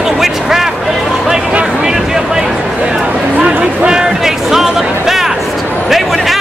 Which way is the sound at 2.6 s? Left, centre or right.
Right.